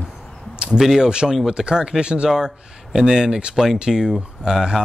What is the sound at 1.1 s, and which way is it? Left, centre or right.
Speech, centre.